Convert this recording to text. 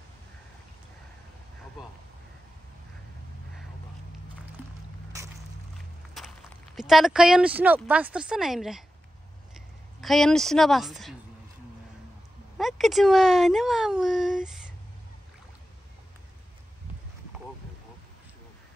Baba. Bir tane kayanın üstüne bastırsana Emre. Kayanın üstüne bastır. Bak kıcıma ne varmış? Korkma korkma.